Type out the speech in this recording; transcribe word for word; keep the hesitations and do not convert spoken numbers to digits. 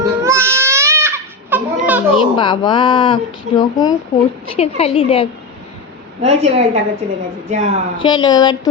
এ বাবা, কিরকম করছে খালি দেখ। চলে গেছে, দাদা চলে গেছে, যা। চলো এবার।